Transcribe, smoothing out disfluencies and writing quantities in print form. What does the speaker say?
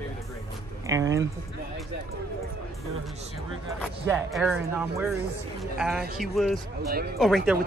Aaron. Yeah, Aaron. Where is he? He was, oh, right there with